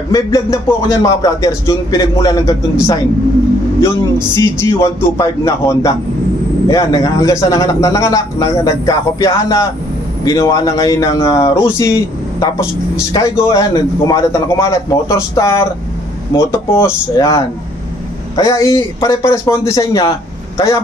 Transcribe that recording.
May vlog na po ako niyan mga brothers, yung pinagmula ng ganitong design. Yung CG125 na Honda. Ayan, hanggang sa nanganak na nanganak, nagkakopyahan na, ginawa na ngayon ng Rusi, tapos Skygo, ayan, kumalat na kumalat, Motorstar, Motoposh, ayan. Kaya pare-pares po ang design niya. Kaya